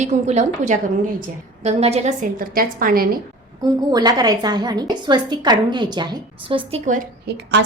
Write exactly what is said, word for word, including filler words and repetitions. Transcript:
कुंकू लावून पूजा करून घ्यायची आहे. गंगाजल असेल तर त्याच पाण्याने कुंकू ओला करायचा आहे आणि स्वस्तिक काढून घ्यायचे आहे. स्वस्तिकवर एक.